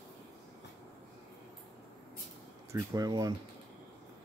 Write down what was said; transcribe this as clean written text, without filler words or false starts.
3.1.